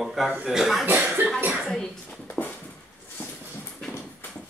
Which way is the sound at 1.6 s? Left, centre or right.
Centre.